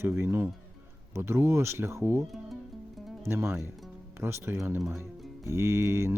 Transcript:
Цю війну, бо другого шляху немає, просто його немає. І